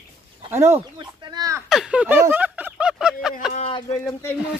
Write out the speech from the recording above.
Ano? Kumusta na? Ayos. Eh, hagoy, long time no.